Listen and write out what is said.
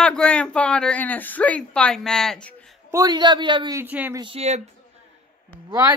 My grandfather in a street fight match for the WWE Championship. Right.